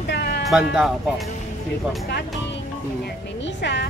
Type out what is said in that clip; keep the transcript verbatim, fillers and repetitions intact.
Banda, opo. Sige po. Cutting, Mm. yan, may misa.